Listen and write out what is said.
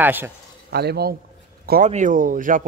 Acha? Alemão come o japonês?